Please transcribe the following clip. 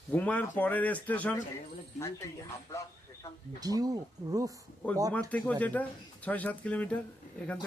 গুমার পরের station. Dew roof. ওই গুমার থেকেও যেটা 6-7 কিলোমিটার এখান থেকে।